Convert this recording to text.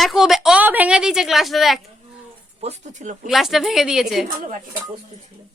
দেখ, ও ভেঙে দিয়েছে গ্লাসটা, দেখ। পোস্ত ছিল। গ্লাসটা ভেঙে দিয়েছে। ভালো বাটিটা পোস্ত ছিল।